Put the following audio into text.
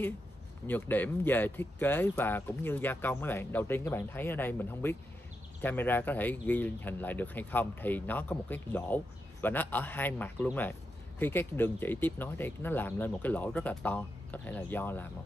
Nhược điểm về thiết kế và cũng như gia công các bạn. Đầu tiên các bạn thấy ở đây, mình không biết camera có thể ghi hình lại được hay không, thì nó có một cái lỗ và nó ở hai mặt luôn mà. Khi cái đường chỉ tiếp nối đây nó làm lên một cái lỗ rất là to, có thể là do là một.